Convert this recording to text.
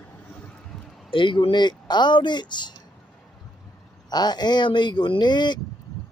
Eagle Nick Audits. I am Eagle Nick.